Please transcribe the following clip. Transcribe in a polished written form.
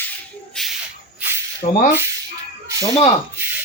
Rama, Rama.